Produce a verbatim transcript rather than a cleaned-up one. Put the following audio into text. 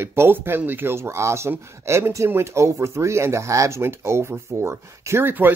Both penalty kills were awesome. Edmonton went over three and the Habs went over four. Carey Price